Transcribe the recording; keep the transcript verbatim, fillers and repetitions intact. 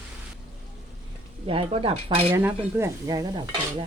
ยายก็ดับไฟแล้วนะเพื่อนๆ ยายก็ดับไฟแล้ว